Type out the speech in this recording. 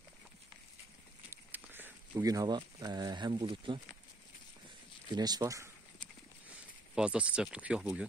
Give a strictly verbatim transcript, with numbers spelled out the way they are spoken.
Bugün hava e, hem bulutlu, güneş var. Fazla sıcaklık yok bugün.